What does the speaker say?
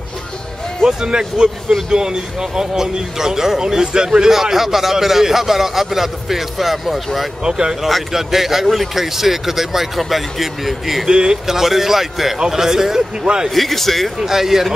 What's the next whip you finna do on these secret How about I've been out the feds 5 months, right? Okay. I really can't say it because they might come back and get me again. But it's like that. Okay. Right. He can say it. Hey, yeah.